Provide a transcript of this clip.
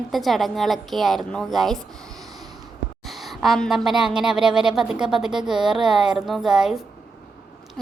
ചടങ്ങുകളൊക്കെ ആയിരുന്നു ഗൈസ്. അങ്ങനെ അവരവരെ പതുക്കെ പതുക്കെ കയറുകയായിരുന്നു ഗൈസ്.